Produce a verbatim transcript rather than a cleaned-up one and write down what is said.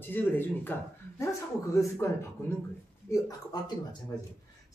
지적을 해주니까 내가 자꾸 그거 습관을 바꾸는 거예요. 이 악기도 마찬가지예요.